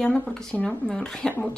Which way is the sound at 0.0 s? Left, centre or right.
Centre.